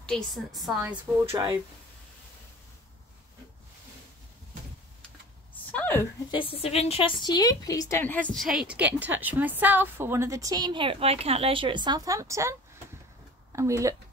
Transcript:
Decent size wardrobe. So, if this is of interest to you, please don't hesitate to get in touch with myself or one of the team here at Viscount Leisure at Southampton, and we look